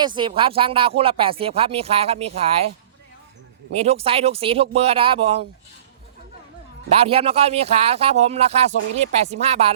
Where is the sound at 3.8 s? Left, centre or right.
Centre.